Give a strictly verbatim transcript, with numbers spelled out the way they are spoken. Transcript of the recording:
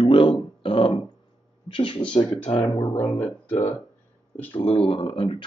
Will. Um, just for the sake of time, we're running at uh, just a little uh, under.